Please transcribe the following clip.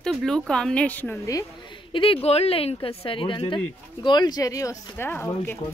Blue combination ఉంది. ఇది gold line కదా సార్? ఇదంతా గోల్డ్ జరీ వస్తుందా? ఓకే.